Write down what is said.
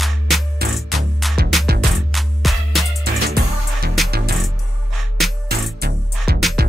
(no speech)